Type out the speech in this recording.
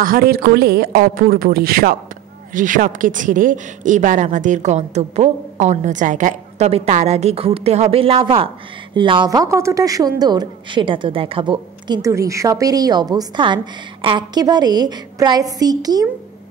পাহাড়ের কোলে অপূর্ব ঋষভ। ঋষভকে ছেড়ে এবার আমাদের গন্তব্য অন্য জায়গায়। তবে তার আগে ঘুরতে হবে লাভা। লাভা কতটা সুন্দর সেটা তো দেখাবো, কিন্তু ঋষভের এই অবস্থান একেবারে প্রায় সিকিম।